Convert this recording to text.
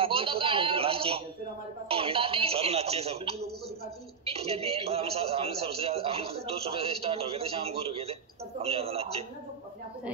नाचे सब, नाचे सब। पर हम सबसे ज्यादा, हम तो सुबह से स्टार्ट हो गए थे, शाम को रुके थे, हम ज्यादा नाचे।